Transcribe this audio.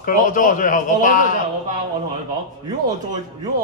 佢攞咗我最後嗰我攞咗包。最後個包，我同佢講，如果。